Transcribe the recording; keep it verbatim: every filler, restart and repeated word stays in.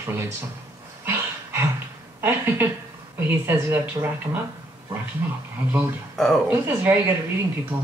For a late supper. But he says you like to rack 'em up. Rack 'em up? How vulgar. Oh. Booth is very good at reading people.